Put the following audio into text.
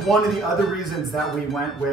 One of the other reasons that we went with